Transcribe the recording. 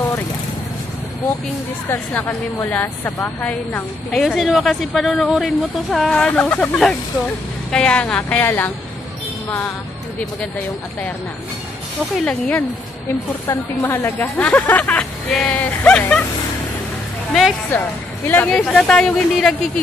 Walking distance na kami mula sa bahay ng pinsan. Ayusin mo kasi panonoodin mo to sa ano, sa vlog ko. Kaya nga, kaya lang hindi maganda yung attire namin. Okay lang yan. Importante mahalaga. Yes, correct. Next, Ilang years na tayong hindi nagkikita.